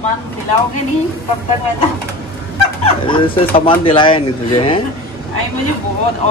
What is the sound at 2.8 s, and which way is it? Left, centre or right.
Speech, centre.